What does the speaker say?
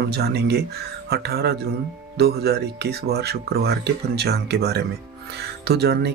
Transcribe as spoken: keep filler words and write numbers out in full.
हम जानेंगे अठारह जून दो हज़ार इक्कीस वार शुक्रवार के पंचांग के बारे में। तो जानने।